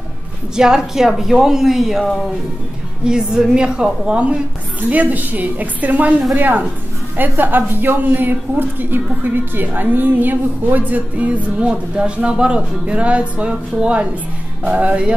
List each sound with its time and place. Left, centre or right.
0.6 s speech: centre
4.8 s a woman's voice: right